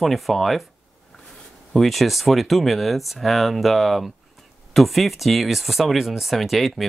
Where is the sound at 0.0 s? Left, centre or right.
Centre.